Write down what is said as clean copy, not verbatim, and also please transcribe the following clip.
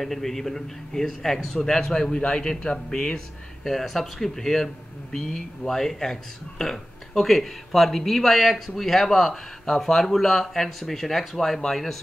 Variable is x, so that's why we write it a base subscript here, byx. Okay, for the byx we have a formula n summation xy minus